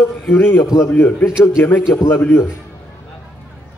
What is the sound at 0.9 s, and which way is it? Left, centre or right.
A man's voice, left.